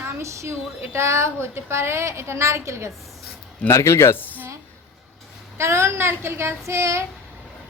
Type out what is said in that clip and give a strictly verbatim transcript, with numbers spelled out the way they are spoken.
আমি শিওর এটা হতে পারে, এটা নারকেল গাছ। নারকেল গাছ? হ্যাঁ, কারণ নারকেল গাছে।